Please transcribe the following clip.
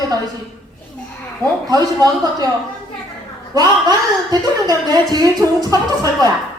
다윗이? 어? 다윗이 뭐 하는 것 같아요? 와, 나는 대통령 되면 내 제일 좋은 차부터 살 거야.